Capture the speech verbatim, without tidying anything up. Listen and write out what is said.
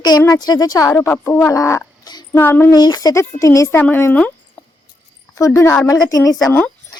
ఏం నచ్చలేదు, చారు, పప్పు అలా నార్మల్ మీల్స్ అయితే తినేసాము మేము. ఫుడ్ నార్మల్గా తినేసాము.